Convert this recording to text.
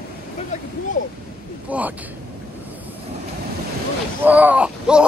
Look like a pool. Fuck. Oh, oh.